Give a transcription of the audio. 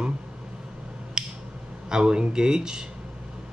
I will engage.